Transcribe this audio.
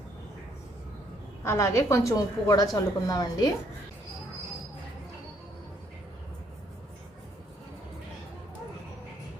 అలాగే కొంచెం ఉప్పు కూడా చల్లుకుందామండి.